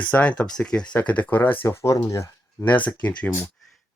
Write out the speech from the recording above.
Дизайн, там всяка декорація, оформлення не закінчуємо.